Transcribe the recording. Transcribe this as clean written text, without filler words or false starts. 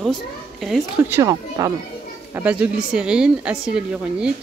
Restructurant, pardon. À base de glycérine, acide hyaluronique.